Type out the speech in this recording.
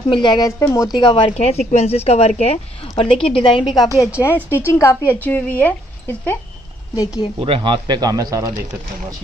मिल जाएगा। इस पे मोती का वर्क है, सीक्वेंसेस का वर्क है और देखिए डिजाइन भी काफी अच्छे हैं, स्टिचिंग काफी अच्छी हुई है इस पे। देखिए पूरे हाथ पे काम है सारा, देख सकते हैं बस।